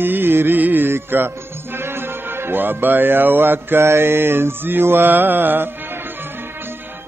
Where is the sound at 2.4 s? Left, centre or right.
Right.